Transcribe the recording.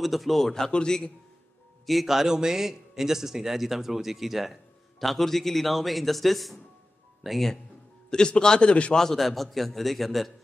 With the flow. Thakur ji के कार्यों में इनजस्टिस नहीं जाए, जीता प्रभु जी की जाए। ठाकुर जी की लीलाओं में इनजस्टिस नहीं है। तो इस प्रकार का जो विश्वास होता है भक्त के हृदय के अंदर।